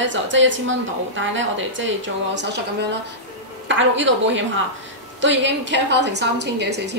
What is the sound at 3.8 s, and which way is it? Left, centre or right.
A woman's voice, right.